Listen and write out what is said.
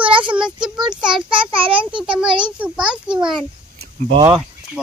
Samastipur, Saharsa, Saran, Sitamarhi, Supaul, Siwan. वाह।